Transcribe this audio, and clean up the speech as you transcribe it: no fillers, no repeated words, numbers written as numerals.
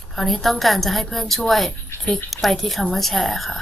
คราวนี้ต้องการจะให้เพื่อนช่วยคลิกไปที่คำว่าแชร์ค่ะ